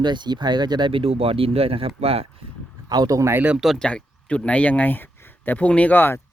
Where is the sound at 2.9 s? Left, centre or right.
Right.